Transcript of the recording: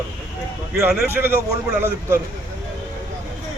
మీరు అనఫిషియల్గా ఓల్డ్ ఎలా తిప్పుతారు?